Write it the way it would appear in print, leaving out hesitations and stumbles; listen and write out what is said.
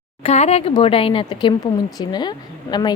ಖಾರಗ್ ಬೋಡಾಯಿನಾತ್ ಕೆಂಪು ಮುಂಚಿನ ನಮ್ಮ.